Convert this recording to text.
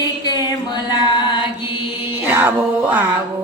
કેમ લાગી? આવો આવો.